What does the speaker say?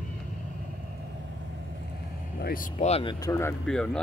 Nice spot, and it turned out to be a